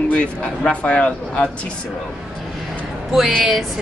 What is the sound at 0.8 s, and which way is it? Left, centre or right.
Speech, left.